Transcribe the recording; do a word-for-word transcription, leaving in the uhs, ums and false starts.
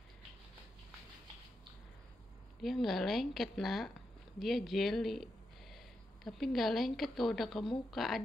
Dia nggak lengket nak, dia jelly. Tapi nggak lengket kalau udah ke muka.